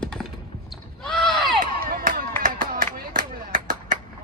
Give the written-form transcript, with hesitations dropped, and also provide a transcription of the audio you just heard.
Come on, Trackhawk, way to cover that.